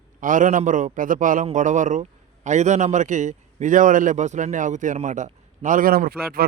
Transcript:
6వ నెంబరు పెద్దపాలెం, గొడవర్రు, 5వ నెంబర్కి విజయవాడ వెళ్ళే బస్సులన్నీ ఆగుతాయి అన్నమాట. 4వ నెంబర్ ప్లాట్ఫారం.